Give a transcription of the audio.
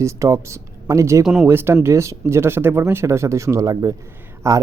Tops, মানে যে কোনো ওয়েস্টার্ন ড্রেস যেটার সাথে পরবেন সেটার সাথে সুন্দর লাগবে। আর।